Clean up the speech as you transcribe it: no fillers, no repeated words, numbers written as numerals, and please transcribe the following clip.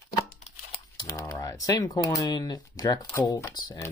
Alright, same coin, Dracapult, and